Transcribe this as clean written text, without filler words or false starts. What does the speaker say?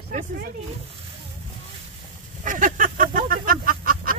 This is a Well, both of them.